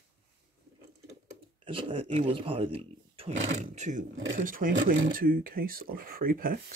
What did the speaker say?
It was part of the 2022 first 2022 case of 3 packs.